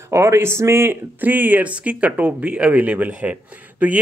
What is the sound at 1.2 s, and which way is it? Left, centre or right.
Speech, right.